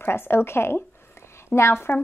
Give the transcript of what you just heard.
Press OK. Now from